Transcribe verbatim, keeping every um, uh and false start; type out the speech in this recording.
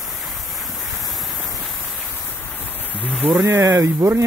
Výborně, výborně.